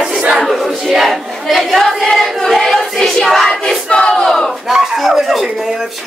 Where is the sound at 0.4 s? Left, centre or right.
Centre.